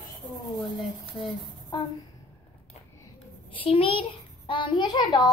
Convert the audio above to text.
Oh, like this. She made, here's her doll.